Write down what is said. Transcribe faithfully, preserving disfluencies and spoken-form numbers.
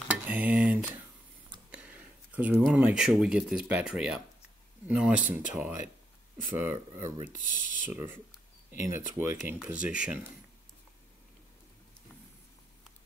And because we want to make sure we get this battery up nice and tight for it's sort of in its working position.